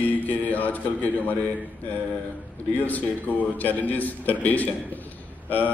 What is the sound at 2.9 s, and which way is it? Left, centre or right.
A man's voice, left.